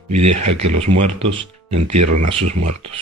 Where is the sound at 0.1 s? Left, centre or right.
Right.